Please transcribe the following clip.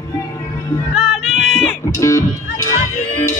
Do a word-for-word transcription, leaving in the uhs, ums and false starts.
¡Dani!